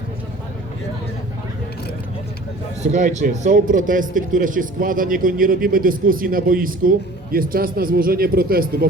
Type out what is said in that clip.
Słuchajcie, są protesty, które się składa, nie robimy dyskusji na boisku. Jest czas na złożenie protestu, bo